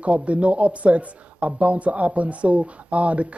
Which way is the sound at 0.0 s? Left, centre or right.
Right.